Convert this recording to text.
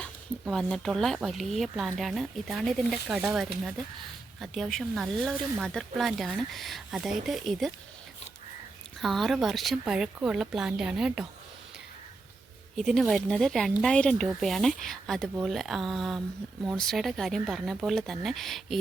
വന്നിട്ടുള്ള വലിയ പ്ലാന്റാണ്. ഇതാണ് ഇതിന്റെ കട വരുന്നത്. അത്യാവശ്യം നല്ലൊരു മദർ പ്ലാന്റാണ്. അതായത് ഇത് 6 വർഷം പഴക്കമുള്ള പ്ലാന്റാണ് കേട്ടോ. ഇതിന് വരുന്നത് 2000 രൂപയാണ്. അതുപോലെ മോൺസ്ട്രയുടെ കാര്യം പറഞ്ഞ പോലെ തന്നെ.